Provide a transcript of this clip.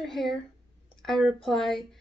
Your hair? I reply.